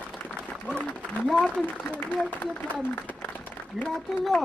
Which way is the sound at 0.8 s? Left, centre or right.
Left.